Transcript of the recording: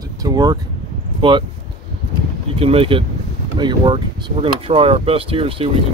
to work, but you can make it work. So we're going to try our best here and see if we can.